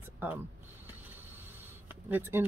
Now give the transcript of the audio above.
It's in